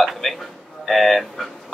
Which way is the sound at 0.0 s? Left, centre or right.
Centre.